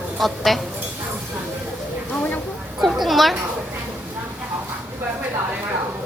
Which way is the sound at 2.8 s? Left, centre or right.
Centre.